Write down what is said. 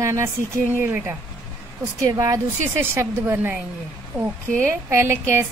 गाना सीखेंगे बेटा, उसके बाद उसी से शब्द बनाएंगे। ओके, पहले कैसे।